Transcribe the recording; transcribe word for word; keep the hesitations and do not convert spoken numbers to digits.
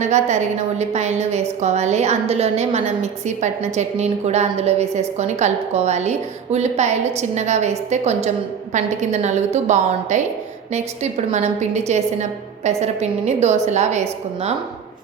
సన్నగా తరిగిన ఉల్లిపాయలను వేసుకోవాలి. అందులోనే మనం మిక్సీ పట్టిన చట్నీని కూడా అందులో వేసేసుకొని కలుపుకోవాలి. ఉల్లిపాయలు చిన్నగా వేస్తే కొంచెం పంటి కింద నలుగుతూ బాగుంటాయి. నెక్స్ట్ ఇప్పుడు మనం పిండి చేసిన పెసరపిండిని దోశలా వేసుకుందాం.